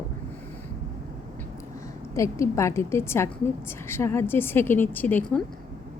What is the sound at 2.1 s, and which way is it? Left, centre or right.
A woman's voice, centre.